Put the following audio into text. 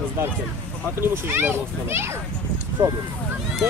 Z barkiem. A to nie musisz w lewą stronę. Z przodu.